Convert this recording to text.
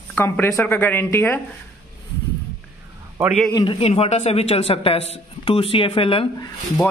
Compressor का guarantee है। और ये इन्वर्टर से भी चल सकता है, 2 CFL।